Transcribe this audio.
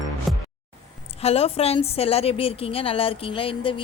Hello friends, எல்லோரும் எப்படி இருக்கீங்க? நல்லா இருக்கீங்களா? இந்த